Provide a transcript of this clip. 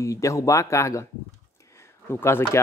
derrubar a carga. No caso aqui,